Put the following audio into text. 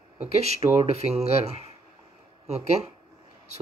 Okay, stored finger. Okay.